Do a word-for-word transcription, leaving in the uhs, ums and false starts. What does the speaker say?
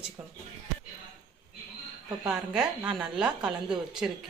வச்சுக்கணும். இப்போ பாருங்கள், நான் நல்லா கலந்து வச்சுருக்கேன்.